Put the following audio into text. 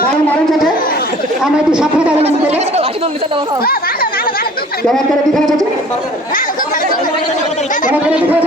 দারুণ দারুণ চলছে। আমরা একটু সাবধানতা অবলম্বন করবো। চমৎকার একটি খেলা চলছে, চমৎকার একটি খেলা।